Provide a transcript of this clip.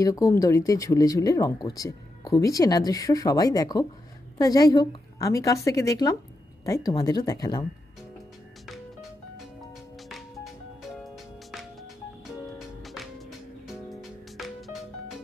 এরকম দড়িতে ঝুলে ঝুলে রং করছে। খুবই চেনা দৃশ্য, সবাই দেখো। তা যাই হোক, আমি কাছ থেকে দেখলাম, তাই তোমাদেরও দেখালাম।